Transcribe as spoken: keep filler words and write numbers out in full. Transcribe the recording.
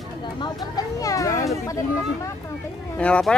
Mau kan kenyang, pada dikasih makan kenyang. Nggak apa-apa.